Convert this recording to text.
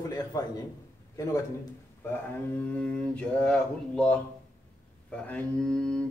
Ikhfa ɲi. Keno gatini. Fa anjahu Allah. Fa.